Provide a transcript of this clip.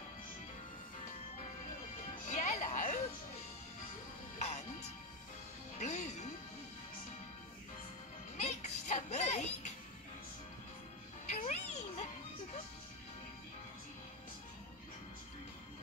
Yellow. And blue. Mix to make green.